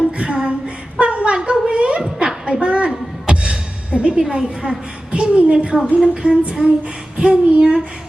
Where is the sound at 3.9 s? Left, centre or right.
Right.